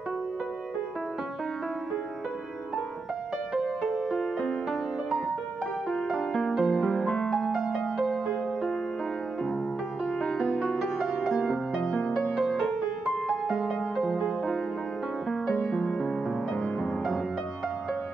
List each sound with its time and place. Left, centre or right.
3.5 s music: centre
6.1 s music: centre
7.0 s music: centre
7.5 s music: centre
10.6 s music: centre
14.2 s music: centre
16.5 s music: centre